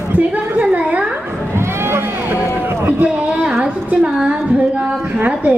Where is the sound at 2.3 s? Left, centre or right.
Right.